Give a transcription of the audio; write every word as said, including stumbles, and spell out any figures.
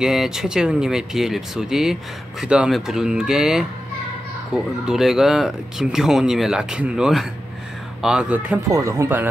게 최재훈님의 비의 랩소디, 그 다음에 부른 게 그 노래가 김경호님의 락앤롤. 아, 그 템포가 너무 빨라.